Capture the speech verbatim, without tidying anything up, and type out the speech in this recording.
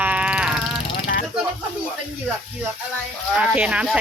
แล้วก็เขามีเป็นเหยือกเหยือกอะไร อ่าเทน้ำใส่